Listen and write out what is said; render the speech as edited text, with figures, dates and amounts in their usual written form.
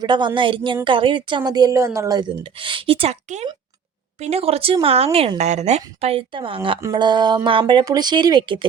ഇവിടെ വന്ന് അരിഞ്ഞങ്ങ് കറി വെച്ചാൽ മതിയല്ലോ എന്നുള്ള ഇതുണ്ട്. ഈ ചക്കയും പിന്നെ കുറച്ച് മാങ്ങയുണ്ടായിരുന്നേ, പഴുത്ത മാങ്ങ. നമ്മൾ മാമ്പഴ പുളിശ്ശേരി വെക്കത്തില്ലേ.